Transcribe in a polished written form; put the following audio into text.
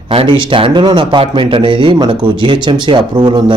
And ఈ stand alone apartment అనేది మనకు GHMC approval.